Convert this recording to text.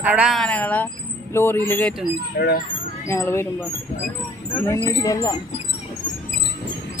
അവിടെ ആനകളെ ലോറിയിൽ കയറ്റണം. ഞങ്ങൾ വരുമ്പോ ഇന്നില്ലല്ലോ.